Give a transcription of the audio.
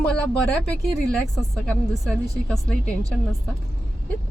मला बऱ्यापैकी रिलॅक्स असतं, कारण दुसऱ्या दिवशी कसलंही टेन्शन नसतं.